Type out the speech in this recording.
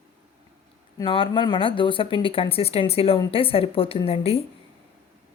Normal మన దోశ పిండి కన్సిస్టెన్సీలో ఉంటే సరిపోతుందండి.